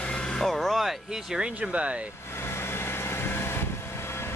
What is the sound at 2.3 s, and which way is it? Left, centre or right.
Vehicle, left.